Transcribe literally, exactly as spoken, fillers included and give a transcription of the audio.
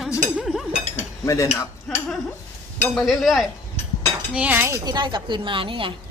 ไม่ได้นับ ลงไปเรื่อย นี่ไงที่ได้กลับคืนมานี่ไง